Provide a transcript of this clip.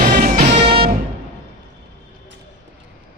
(no speech)